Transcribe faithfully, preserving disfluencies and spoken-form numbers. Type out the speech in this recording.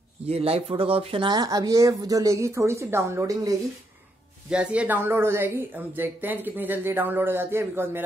ये live photo का option आया। अब ये जो लेगी थोड़ी सी डाउनलोडिंग लेगी, जैसे ये डाउनलोड हो जाएगी हम देखते हैं कितनी जल्दी डाउनलोड हो जाती है, because मेरा।